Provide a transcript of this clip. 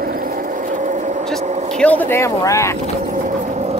Just kill the damn rat.